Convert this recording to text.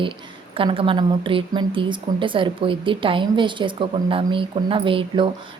కనుక మనము ట్రీట్మెంట్ తీసుకుంటే సరిపోయిద్ది. టైం వేస్ట్ చేసుకోకుండా మీకున్న వెయిట్లో.